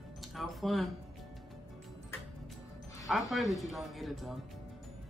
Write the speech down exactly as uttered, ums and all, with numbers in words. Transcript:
Have fun. I pray that you don't get it though.